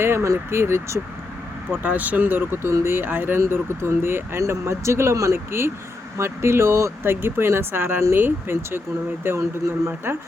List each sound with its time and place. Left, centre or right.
0.0 s speech: right
1.7 s speech: right
2.6 s speech: right